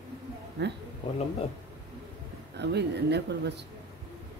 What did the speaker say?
हैं? और लंबा? अभी नहीं, बस।